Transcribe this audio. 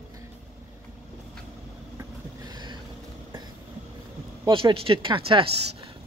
Was registered Cat S.